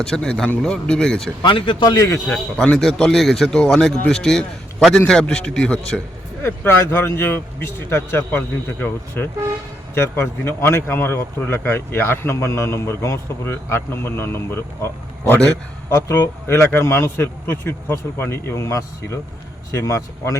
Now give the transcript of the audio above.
পাচ্ছেন এই ধানগুলো ডুবে গেছে, পানিতে তলিয়ে গেছে এক কথা। পানিতে তলিয়ে গেছে। তো অনেক বৃষ্টি, কয়দিন থেকে বৃষ্টিটি হচ্ছে? এই প্রায় ধরেন যে বৃষ্টিটা 4-5 দিন থেকে হচ্ছে। 4-5 দিনে অনেক আমার অত্র এলাকায় এই 8 নম্বর 9 নম্বর গোমস্তাপুরের 8 নম্বর 9 নম্বর ওয়ার্ডে। অত্র এলাকার মানুষের প্রচুর ফসল পানি এবং মাছ ছিল, সে মাছ অনেক।